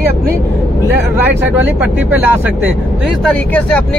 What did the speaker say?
अपनी right side वाली पट्टी पे ला सकते हैं। तो इस तरीके से अपनी